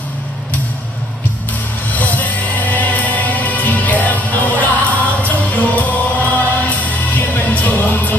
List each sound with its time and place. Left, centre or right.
1.9 s music: left